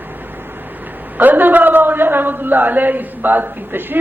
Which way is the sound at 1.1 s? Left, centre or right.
Right.